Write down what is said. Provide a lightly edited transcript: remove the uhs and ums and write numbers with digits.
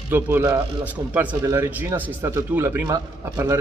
Dopo la scomparsa della regina sei stata tu la prima a parlare.